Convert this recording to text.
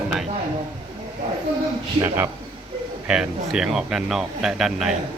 ใน นะครับ แผ่นเสียงออกด้านนอกและด้านใน